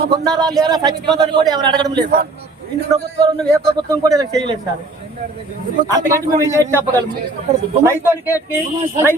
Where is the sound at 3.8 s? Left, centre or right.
Centre.